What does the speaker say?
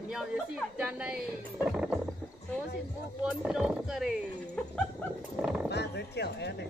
Nhau ꞌdệt ꞌsị chăn đảy. Tô ꞌsịn ꞌpú ꞌcốn ꞌchông ꞌcọ đê. ꞌMá giới thiệu em này.